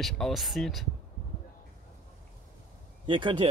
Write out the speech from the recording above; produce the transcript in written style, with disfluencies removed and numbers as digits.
Aussieht. Hier könnt ihr